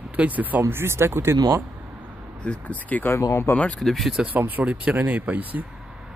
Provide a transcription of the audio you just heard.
En tout cas, il se forme juste à côté de moi. C'est ce qui est quand même vraiment pas mal, parce que d'habitude ça se forme sur les Pyrénées et pas ici.